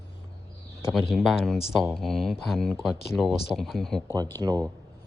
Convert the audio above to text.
กลับมาถึงบ้านมัน2,000กว่ากิโล2,600กว่ากิโล